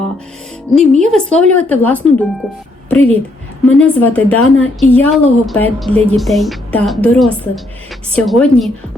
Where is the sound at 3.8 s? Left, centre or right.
Centre.